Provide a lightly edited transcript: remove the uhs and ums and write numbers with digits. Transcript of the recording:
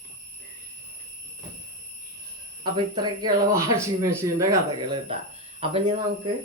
അപ്പോൾ ഇത്രയൊക്കെയുള്ള വാഷിംഗ് മെഷീന്റെ കഥകൾ കേട്ടോ. അപ്പം ഇനി നമുക്ക്